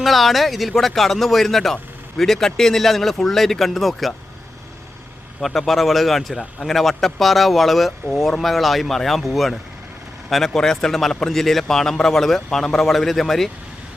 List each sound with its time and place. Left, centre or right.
0.0 s speech: centre
5.4 s speech: centre